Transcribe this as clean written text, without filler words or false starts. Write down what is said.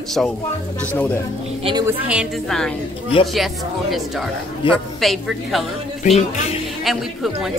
So just know that. And it was hand designed. Yep. Just for his daughter. Yep. Her favorite color, pink. And we put one.